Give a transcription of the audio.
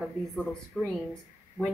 Of these little screens when